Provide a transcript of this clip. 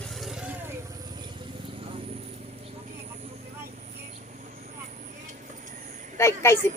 ได้ใกล้สิ